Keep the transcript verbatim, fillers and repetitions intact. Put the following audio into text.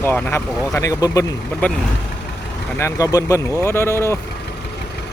ก่อนนะครับโอ้โหคันนี้ก็เบิ้ลเบิ้ลเบิ้ลเบิ้ล คันนั้นก็เบิ้ลเบิ้ลโอ้โหดูดูดู